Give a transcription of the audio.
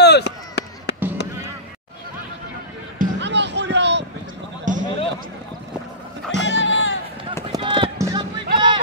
¡Vamos, Julio!